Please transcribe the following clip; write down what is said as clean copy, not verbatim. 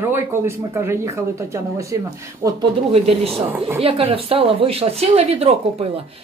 Ой, колись ми, каже, їхали, Тетяна Васильівна, от подруги де ліса. І я, каже, встала, вийшла, ціле відро купила.